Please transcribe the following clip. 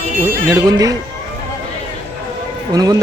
Nidagundi, Hungund.